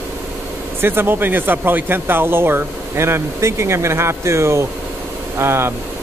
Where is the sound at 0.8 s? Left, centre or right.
Right.